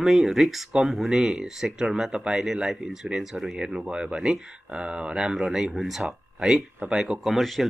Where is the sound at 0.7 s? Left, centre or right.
Centre.